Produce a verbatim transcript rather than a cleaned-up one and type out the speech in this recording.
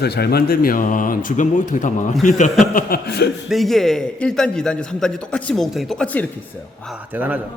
잘 만들면 주변 목욕탕이 다 망합니다. 근데 이게 일 단지, 이 단지, 삼 단지 똑같이 목욕탕이 똑같이 이렇게 있어요. 아, 대단하죠.